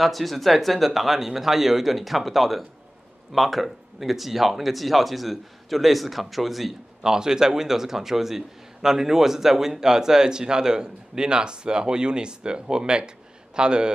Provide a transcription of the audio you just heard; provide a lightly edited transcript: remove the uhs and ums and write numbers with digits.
那其实，在真的档案里面，它也有一个你看不到的 marker，那个记号，那个记号其实就类似 Control Z 啊，所以在 Windows 是 Control Z。那你如果是在其他的 Linux 啊或 Unix 的或 Mac，它的。